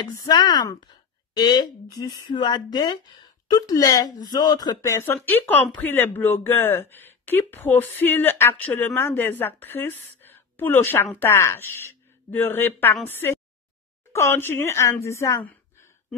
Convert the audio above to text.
Exemple et dissuader toutes les autres personnes, y compris les blogueurs, qui profilent actuellement des actrices pour le chantage, de repenser. Continue en disant,